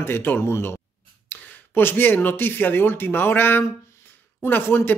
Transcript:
De todo el mundo. Pues bien, noticia de última hora, una fuente